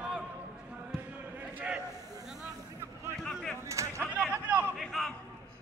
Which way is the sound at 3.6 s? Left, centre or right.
Right.